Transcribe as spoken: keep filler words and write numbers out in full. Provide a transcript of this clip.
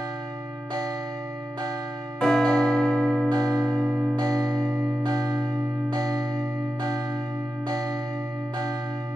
(no speech)